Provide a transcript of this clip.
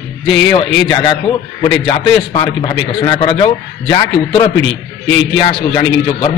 ଯେ ଏ ଜାଗାକୁ ଗୋଟେ ଜାତୀୟ ସ୍ମାରକୀ ଭାବେ ଘୋଷଣା କରାଯାଉ, ଯାହାକି ଉତ୍ତର ପିଢ଼ି ଏ ଇତିହାସକୁ ଜାଣିକି ନିଜ ଗର୍ବ।